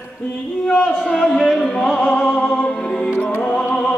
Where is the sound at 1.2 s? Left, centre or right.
Centre.